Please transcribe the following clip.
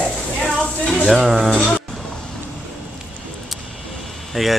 Yum. Hey guys.